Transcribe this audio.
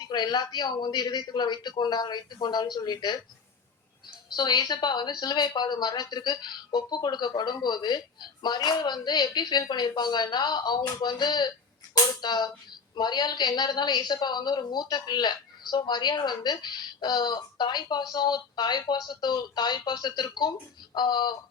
எல்லாத்தையும் அவங்க வந்து இருதயத்துக்குள்ள வைத்துக் கொண்டாள்னு சொல்லிட்டு. சோ ஏசப்பா வந்து சிலுவை பாடு மரணத்திற்கு ஒப்பு கொடுக்கப்படும் போது மரியாள் வந்து எப்படி ஃபீல் பண்ணிருப்பாங்கன்னா, அவங்களுக்கு வந்து ஒரு மரியாளுக்கு என்ன இருந்தாலும் ஏசப்பா வந்து ஒரு மூத்த பிள்ளை. சோ மரியாள் வந்து தாய் பாசத்திற்கும்.